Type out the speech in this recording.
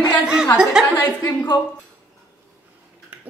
भी ऐसे ही खाते शायद आइसक्रीम को।